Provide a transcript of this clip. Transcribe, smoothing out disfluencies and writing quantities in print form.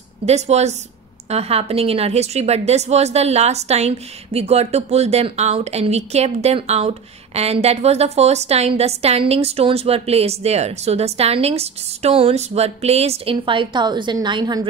This was happening in our history, but this was the last time we got to pull them out, and we kept them out, and that was the first time the standing stones were placed there. So the standing stones were placed in 5900.